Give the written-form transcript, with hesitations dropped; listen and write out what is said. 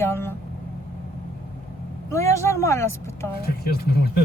Ну я ж нормально спитала. Так я ж нормально.